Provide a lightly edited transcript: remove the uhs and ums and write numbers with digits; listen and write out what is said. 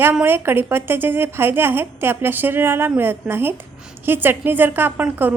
यामुळे कढीपत्त्याचे जे फायदे आहेत ते आपल्या शरीराला मिळत नाहीत. ही चटणी जर का आपण करून